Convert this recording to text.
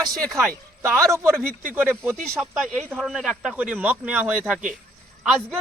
শেখায় তার উপর ভিত্তি করে প্রতি সপ্তাহে এই ধরনের একটা করে মক নেওয়া হয়ে থাকে। আজকের।